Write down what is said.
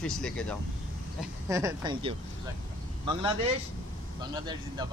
Fish लेके जाओ। Thank you. Bangladesh. Bangladesh जिंदाबाद।